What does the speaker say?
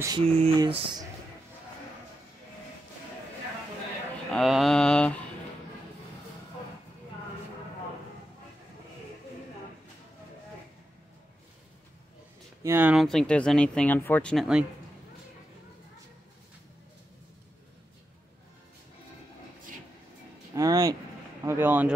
Cheese. Yeah, I don't think there's anything, unfortunately. Alright. I hope you all enjoy.